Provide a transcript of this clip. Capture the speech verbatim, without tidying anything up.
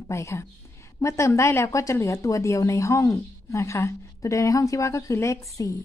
ไปค่ะ เมื่อเติมได้แล้วก็จะเหลือตัวเดียวในห้องนะคะ ตัวเดียวในห้องที่ว่าก็คือเลขสี่